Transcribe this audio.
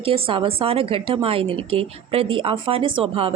Case അവസാന ഘട്ടമായി നിൽക്കെ പ്രതി അഫാന്റെ സ്വഭാവ.